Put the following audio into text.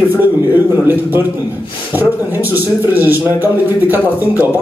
Flaugum í augun á litlum börnum. Hrörnun heims og siðferðisins meðan gamlir hvítir kallar þinga og.